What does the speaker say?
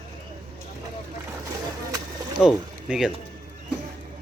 Oh, Miguel.